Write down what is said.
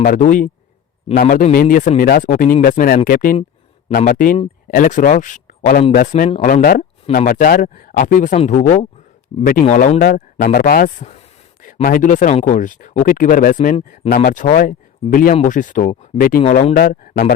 Number 2 Mehedi Hasan Miraz, opening batsman and captain. Number 3 Alex Ross, all-round batsman allrounder. Number 4 Afif Hasan Dhrubo, batting allrounder. Number 5 Mahidul Hasan Ankush, wicket keeper batsman. Number 6 William Bosisto, batting allrounder. Number